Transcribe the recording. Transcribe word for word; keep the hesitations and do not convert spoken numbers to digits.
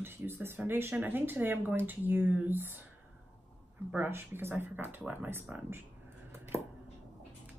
To use this foundation. I think today I'm going to use a brush because I forgot to wet my sponge.